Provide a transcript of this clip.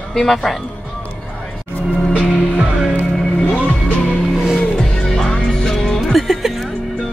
Be my friend.